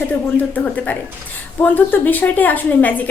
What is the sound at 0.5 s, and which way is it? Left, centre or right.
Speech, left.